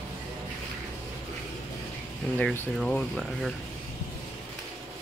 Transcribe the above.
And there's their old ladder.